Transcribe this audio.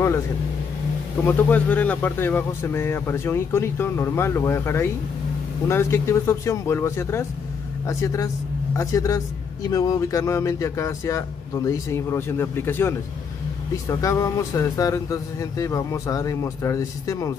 Hola, gente. Como tú puedes ver, en la parte de abajo se me apareció un iconito normal, lo voy a dejar ahí. Una vez que activo esta opción, vuelvo hacia atrás, hacia atrás, hacia atrás y me voy a ubicar nuevamente acá hacia donde dice información de aplicaciones. Listo, acá vamos a estar entonces, gente, vamos a dar en mostrar de sistema. Vamos